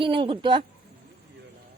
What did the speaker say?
หนึ่งพุ่นตัว